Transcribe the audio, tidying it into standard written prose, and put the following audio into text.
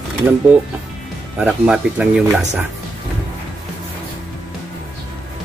Yan lang po, para kumapit lang yung lasa.